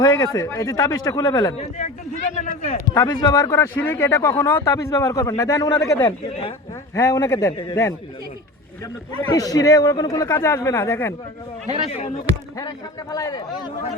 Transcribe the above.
হয়ে গেছে। এই যে তাবিজটা খুলে ফেলেন। তাবিজ ব্যবহার করা শিরিক, এটা কখনো তাবিজ ব্যবহার করবেন না। দেন ওনাদেরকে দেন, হ্যাঁ ওনাকে দেন, দেন। ইস রে, ওরা কোনো কোনো কাজে আসবে না, দেখেন।